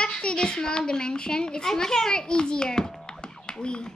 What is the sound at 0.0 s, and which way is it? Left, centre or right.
A child's voice, left.